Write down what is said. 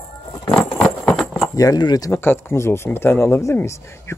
Yerli üretime katkımız olsun. Bir tane alabilir miyiz?